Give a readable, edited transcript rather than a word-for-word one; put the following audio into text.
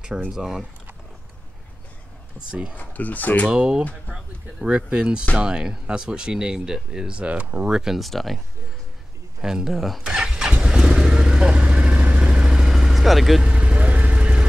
Turns on. Let's see. Does it say? Hello, Rippenstein. That's what she named it, is Rippenstein. And it's got a good.